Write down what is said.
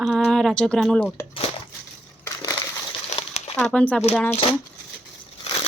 આ રાજગરાનો લોટ. આ પણ સાબુદાણા છે.